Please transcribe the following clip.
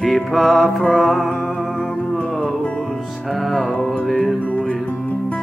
Keep her from those howling winds.